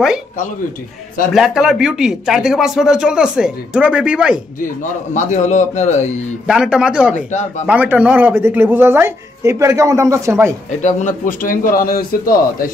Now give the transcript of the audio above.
ভাই? কালো beauty, black colour beauty, 4 থেকে 5 ফেদার চলতেছে। জোড়া বেবি ভাই? জি, নর মাদি হলো আপনার এই ডানেরটা মাদি হবে, বামেরটা নর হবে, দেখলে বোঝা যায়। এই পেয়ার কেমন দাম যাচ্ছেন ভাই? এটা মনে পোস্টারিং করানো হয়েছে তো তাই।